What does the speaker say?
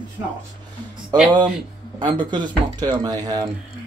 It's not. And because it's Mocktail Mayhem,